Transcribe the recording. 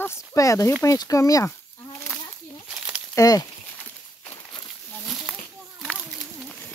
As pedras, viu? Pra gente caminhar. A areia aqui, né? É.